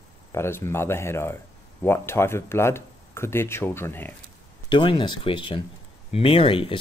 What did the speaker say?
but his mother had O. What type of blood could their children have? Doing this question, Mary is